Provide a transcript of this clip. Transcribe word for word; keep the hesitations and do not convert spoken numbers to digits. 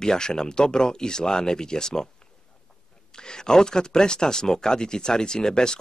Bijaše nam dobro i zla ne vidjesmo. A otkad prestasmo kaditi Carici Nebeskoj,